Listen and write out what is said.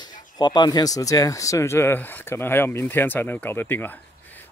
花半天时间，甚至可能还要明天才能搞得定了。